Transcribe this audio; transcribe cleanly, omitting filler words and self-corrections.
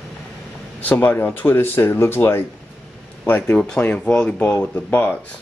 Somebody on Twitter said it looks like they were playing volleyball with the box.